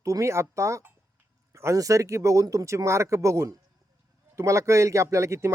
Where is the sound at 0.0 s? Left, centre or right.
Right.